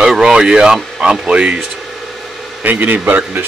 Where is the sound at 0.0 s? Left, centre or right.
Centre.